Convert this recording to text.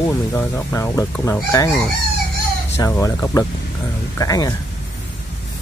Mình coi ốc nào ốc đực, ốc nào ốc cái rồi. Sao gọi là ốc đực, ốc cái nha.